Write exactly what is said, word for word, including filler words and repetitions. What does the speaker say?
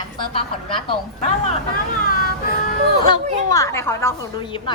เตอร์ป้าขอดูหน้าตรง น่ารักน่ารัก เรากลัวไหนขอลองดูยิ้มหน่อย